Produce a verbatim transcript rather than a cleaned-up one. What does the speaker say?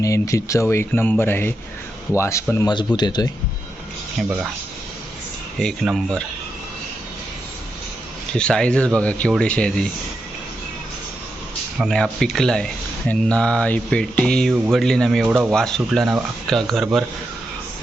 आणि यांची चव एक नंबर आहे. वास पण मजबूत येतोय. हे बघा, एक नंबर. ती साईजच बघा केवढीशी आहे ती. आणि हा पिकला आहे. यांना ही पेटी उघडली ना मी, एवढा वास सुटला ना अख्खा घरभर.